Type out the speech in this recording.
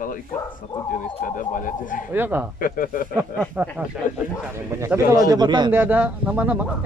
Kalau ikut satu jenis, tiada banyak jenis. Oh iya kah? Tapi kalau jabatan dia ada nama-nama kan?